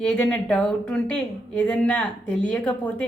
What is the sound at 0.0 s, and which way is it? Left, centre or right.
A woman's voice, centre.